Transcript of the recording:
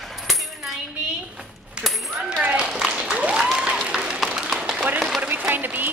290, 300. What are we trying to beat?